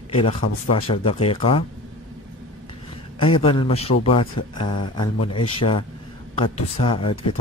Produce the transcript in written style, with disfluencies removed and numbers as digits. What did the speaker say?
إلى 15 دقيقة. أيضا المشروبات المنعشة قد تساعد في.